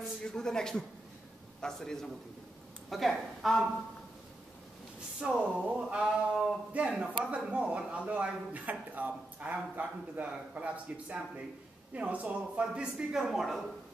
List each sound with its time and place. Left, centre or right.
0.2 s a man's voice: centre
5.2 s speech: centre